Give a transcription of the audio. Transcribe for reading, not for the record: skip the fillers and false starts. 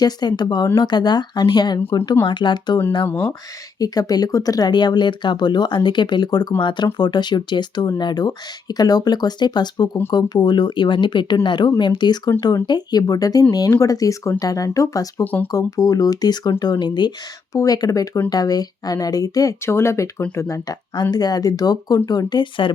చేస్తే ఎంత బాగున్నావు కదా అని అనుకుంటూ మాట్లాడుతూ ఉన్నాము. ఇక పెళ్లి కూతురు రెడీ అవ్వలేదు కాబోలు, అందుకే పెళ్లి కొడుకు మాత్రం ఫోటో షూట్ చేస్తూ ఉన్నాడు. ఇక లోపలికి వస్తే పసుపు, కుంకుమ పువ్వులు ఇవన్నీ పెట్టున్నారు. మేము తీసుకుంటూ ఉంటే ఈ బుడ్డది నేను కూడా తీసుకుంటానంటూ పసుపు, కుంకుమ పువ్వులు తీసుకుంటూ ఉన్నింది. పువ్వు ఎక్కడ పెట్టుకుంటావే అని అడిగితే చెవులో పెట్టుకుంటుందంట. అందుకే అది దోపుకుంటూ ఉంటే సరే.